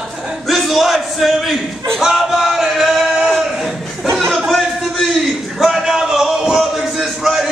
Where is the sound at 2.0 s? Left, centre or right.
Centre.